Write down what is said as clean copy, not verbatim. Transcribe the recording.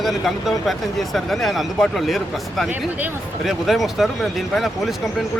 గారిని కలుద్దామని ప్రయత్నం చేశారు, కానీ ఆయన అందుబాటులో లేరు ప్రస్తుతానికి. రేపు ఉదయం వస్తారు. మేము దీనిపైన పోలీస్ కంప్లైంట్ కూడా.